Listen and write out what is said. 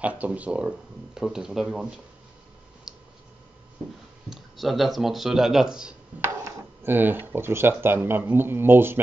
Atoms or proteins, whatever you want. So that's the motto. So that's what Rosetta and most.